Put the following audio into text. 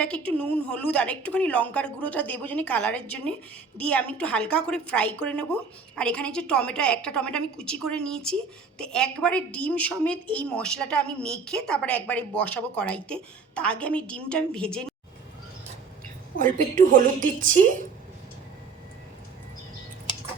একটু নুন, হলুদ আর একটুখানি লঙ্কার গুঁড়োটা দেবো যেন কালারের জন্যে, দিয়ে আমি একটু হালকা করে ফ্রাই করে নেব। আর এখানে যে টমেটো, একটা টমেটো আমি কুচি করে নিয়েছি। তো একবারে ডিম সমেত এই মশলাটা আমি মেখে তারপরে একবারে বসাবো কড়াইতে। তা আগে আমি ডিমটা আমি ভেজে অল্প একটু হলুদ দিচ্ছি।